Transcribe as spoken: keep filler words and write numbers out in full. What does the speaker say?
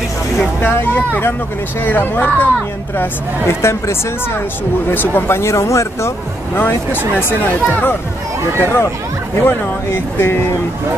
Que está ahí esperando que le llegue la muerte mientras está en presencia de su, de su compañero muerto, ¿no? Esta es una escena de terror, de terror. Y bueno, este,